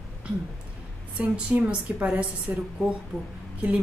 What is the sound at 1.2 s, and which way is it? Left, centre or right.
A woman's voice, right.